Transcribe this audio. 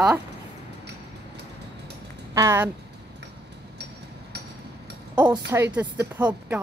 Also there's the pub